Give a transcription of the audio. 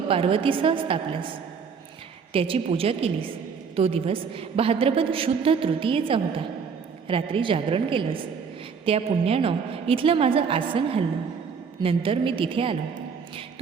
पार्वतीसह स्थापलंस, त्याची पूजा केलीस. तो दिवस भाद्रपद शुद्ध तृतीयेचा होता. रात्री जागरण केलंस. त्या पुण्यानं इथलं माझं आसन हललं. नंतर मी तिथे आलो.